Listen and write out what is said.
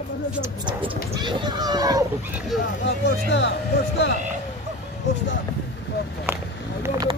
Boşda, boşda. Boşda.